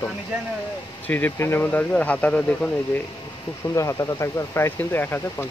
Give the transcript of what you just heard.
3D প্রিন্টের মধ্যে আসবে। আর হাতাটা দেখুন, এই যে খুব সুন্দর হাতাটা থাকবে। আর প্রাইস কিন্তু 1050।